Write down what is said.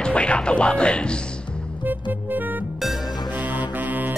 We got the Wuppers.